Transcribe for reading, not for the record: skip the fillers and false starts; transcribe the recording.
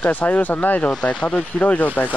かり左右差ない状態、可動域広い状態か。